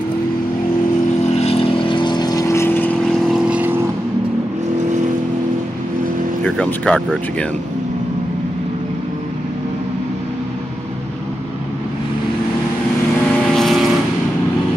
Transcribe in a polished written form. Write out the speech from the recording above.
Here comes Cockroach again.